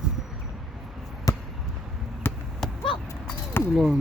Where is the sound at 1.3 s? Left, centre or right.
Left.